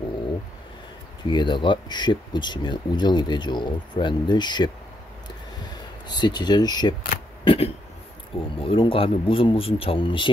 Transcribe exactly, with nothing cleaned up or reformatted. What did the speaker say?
뒤에다가 ship 붙이면 우정이 되죠. Friendship, citizenship, 뭐, 뭐 이런 거 하면 무슨 무슨 정신.